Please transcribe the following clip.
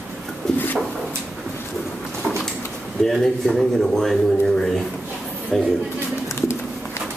Danny, can I get a wine when you're ready? Thank you.